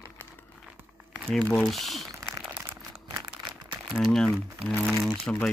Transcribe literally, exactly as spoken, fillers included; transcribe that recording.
Cables. Yan yan. Yung sabay.